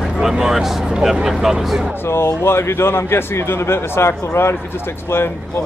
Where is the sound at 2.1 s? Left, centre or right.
Left.